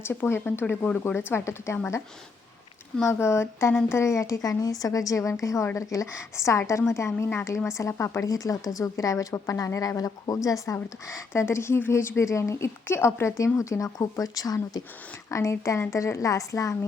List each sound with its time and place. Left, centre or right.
0.0 s speech: left
3.1 s a woman's voice: left
6.1 s speech: left
8.3 s a woman's voice: left
10.3 s speech: left
10.8 s speech: left
15.3 s speech: left